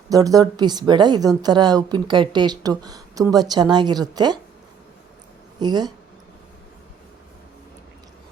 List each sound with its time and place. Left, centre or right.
0.1 s speech: centre
5.5 s speech: centre